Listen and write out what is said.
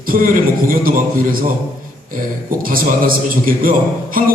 토요일에 뭐 공연도 많고 이래서 예, 꼭 다시 만났으면 좋겠고요. 한국.